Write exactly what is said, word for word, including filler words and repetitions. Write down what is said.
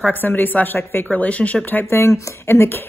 Proximity slash like fake relationship type thing. And the